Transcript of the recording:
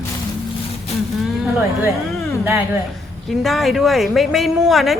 อร่อยด้วย กินได้ด้วย กินได้ด้วย ไม่มั่วนะ